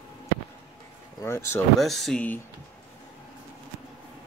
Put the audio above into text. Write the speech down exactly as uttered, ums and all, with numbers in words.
All right, so let's see.